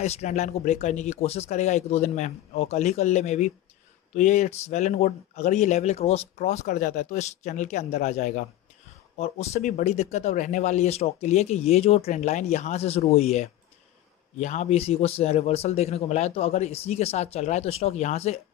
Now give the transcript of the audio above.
इस trend line को break करने की कोशिश करेगा एक दो दिन में और कल ही कर ले में भी, तो ये it's well and good. अगर ये level cross कर जाता है तो इस चैनल के अंदर आ जाएगा। और उससे भी बड़ी दिक्कत अब रहने वाली है स्टॉक के लिए कि ये जो ट्रेंड लाइन यहाँ से शुरू हुई है, यहाँ भी इसी को रिवर्सल देखने को मिला है, तो अगर इसी के साथ चल रहा है तो स्टॉक यहाँ से।